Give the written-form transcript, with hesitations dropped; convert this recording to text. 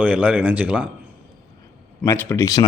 எல்லோரும் இணைஞ்சிக்கலாம். Match prediction.